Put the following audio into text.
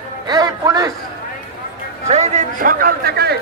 এই পুলিশ সেই দিন সকাল থেকে।